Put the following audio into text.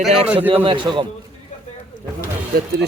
এটা 100 নিয়ম 100 কম। 33।